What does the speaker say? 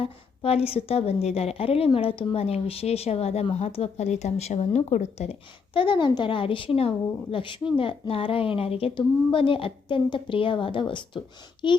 ಪಾಲಿಸುತ್ತಾ ಬಂದಿದ್ದಾರೆ. ಅರಳಿ ಮರ ತುಂಬಾ ವಿಶೇಷವಾದ ಮಹತ್ವ ಫಲಿತಾಂಶವನ್ನು ಕೊಡುತ್ತದೆ. ತದನಂತರ ಅರಿಶಿಣವು ಲಕ್ಷ್ಮೀ ನಾರಾಯಣರಿಗೆ ತುಂಬಾ ಅತ್ಯಂತ ಪ್ರಿಯವಾದ ವಸ್ತು. ಈ.